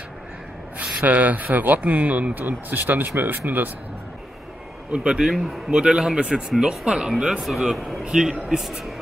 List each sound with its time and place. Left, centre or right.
0.7 s speech: right
4.9 s speech: centre
8.1 s a man's voice: centre